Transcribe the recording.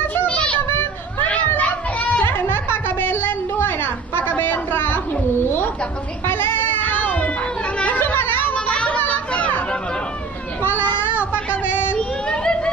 ชื่อปลากระเบน เห็นไหมปลากระเบนเล่นด้วยนะปลากระเบนราหู ไปแล้ว ขึ้นมาแล้วมาขึ้นมาแล้วค่ะ มาแล้วปลากระเบน